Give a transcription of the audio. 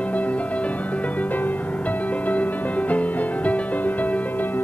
(no speech)